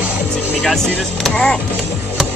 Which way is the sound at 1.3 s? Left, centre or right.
Centre.